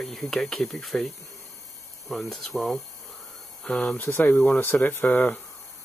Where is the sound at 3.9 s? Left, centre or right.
Left.